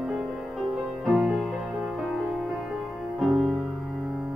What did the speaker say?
(no speech)